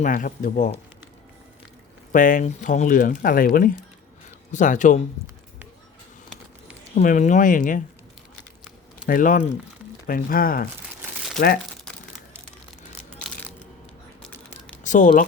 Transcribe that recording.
มาครับ เดี๋ยวบอก แปรงทองเหลืองอะไรวะเนี่ย อุตส่าห์ชม ทำไมมันง่อยอย่างเงี้ย ไนล่อน แปรงผ้า และ โซ่ล็อก